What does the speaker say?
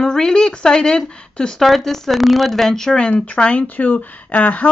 Really excited to start this new adventure and trying to help.